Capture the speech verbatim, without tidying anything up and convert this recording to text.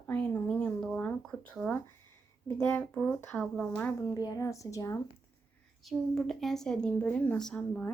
Aynamın yanında olan kutu. Bir de bu tablom var. Bunu bir yere asacağım. Şimdi burada en sevdiğim bölüm masam var.